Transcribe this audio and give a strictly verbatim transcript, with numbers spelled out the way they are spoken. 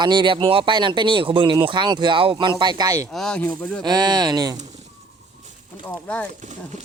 อันนี้แบบหมูเอาไปนั่นไปนี่เขาเบิ่งนี่หมูค้างเผื่อเอามันไปไกล เออหิวไปด้วย เออนี่ มันออกได้